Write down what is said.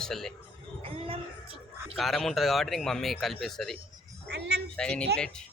వస్తుంది. కారం ఉంటుంది కాబట్టి నీకు మమ్మీ కలిపేస్తుంది. షైనీ, నీ ప్లేట్.